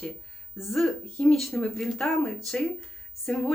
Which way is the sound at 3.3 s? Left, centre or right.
Centre.